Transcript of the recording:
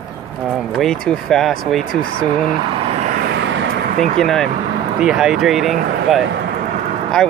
Way too fast, way too soon. Thinking I'm dehydrating, but I